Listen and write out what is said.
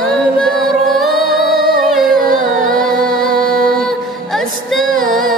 البرايا.